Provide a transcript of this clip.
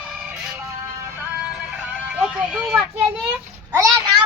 એ છોકરું વાંચે. અલે ના.